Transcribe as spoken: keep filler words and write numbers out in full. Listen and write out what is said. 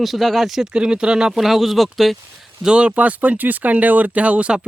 सुद्धा आज शेतकरी मित्रांनो, आपण हा ऊस बघतोय, जवळपास पंचवीस कांड्यावरती हा ऊस आपला.